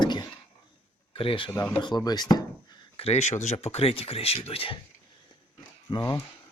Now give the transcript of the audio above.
Криша, да, нахлобисті. Криші, от вже покриті криші йдуть. Ну.